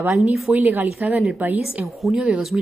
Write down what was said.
Navalny fue ilegalizada en el país en junio de